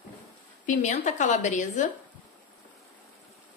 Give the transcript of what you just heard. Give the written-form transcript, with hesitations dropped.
Pimenta calabresa.